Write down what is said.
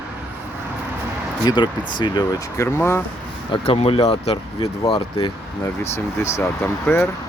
Гідропідсилювач керма, акумулятор від варти на 80 ампер.